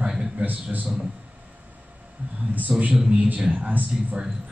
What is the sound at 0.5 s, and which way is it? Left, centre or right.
Speech, right.